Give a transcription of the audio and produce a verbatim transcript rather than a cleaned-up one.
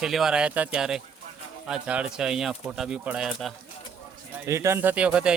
છેલ્લી વાર આવ્યા હતા ત્યારે આ ઝાડ છે, અહીંયા ફોટા બી પડાયા હતા. રિટર્ન થતી વખતે.